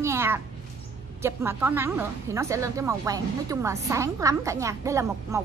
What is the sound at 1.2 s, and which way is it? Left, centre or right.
A woman's voice, centre.